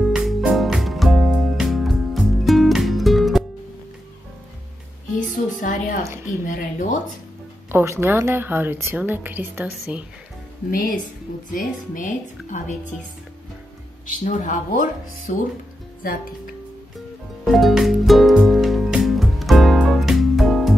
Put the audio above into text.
Յիսուս յարեաւ ի մեռելոց։ Օրհնեալ է յարութիւնը Քրիստոսի։ Մեզ ու ձեզ մեծ աւետիս։ Շնորհաւոր Սուրբ Զատիկ։